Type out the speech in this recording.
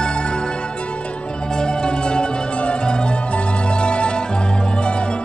(no speech)